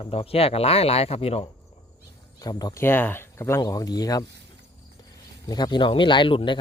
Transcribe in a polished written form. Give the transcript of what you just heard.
ดอกแค่ก็หลายหลายครับพี่น้อง ครับดอกแค่กำลังออกดีครับ นี่ครับพี่น้องมีหลายรุ่นเลย